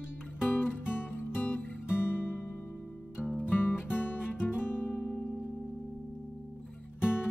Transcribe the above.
(no speech)